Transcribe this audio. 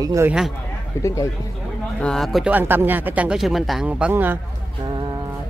Nghỉ ngơi ha cô chú anh chị. Cô chú an tâm nha, cái chân của sư Minh Tạng vẫn.